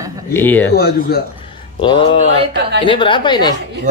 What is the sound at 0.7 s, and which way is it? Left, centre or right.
Speech, left.